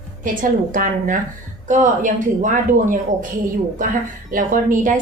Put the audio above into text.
เพชรฉลูกันนะ ก็ยังถือว่าดวงยังโอเคอยู่ก็ฮะแล้วก็นี้ได้